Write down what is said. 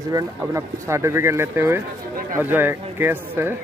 अपना सर्टिफिकेट लेते हुए और जो है कैश है।